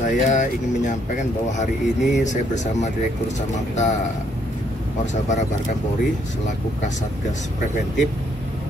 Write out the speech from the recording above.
Saya ingin menyampaikan bahwa hari ini saya bersama Direktur Samapta Korsabhara Baharkam Polri selaku Kasatgas Preventif.